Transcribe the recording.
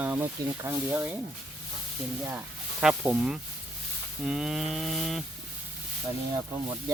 มากินครั้งเดียวเอง กินหญ้า ครับผม วันนี้พอหมด